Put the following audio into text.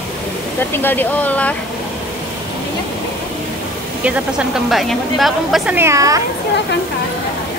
Udah tinggal diolah. Kita pesan ke mbaknya. Mbak, aku pesan ya. Silakan, Kak.